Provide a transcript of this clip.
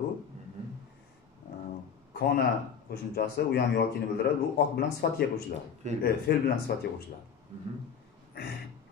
Bu. Kona qo'shimchasi, u ham yokini bildiradi. Bu ot bilan sifatga qo'shiladi. Fe'l. Fe'l bilan sifatga qo'shiladi.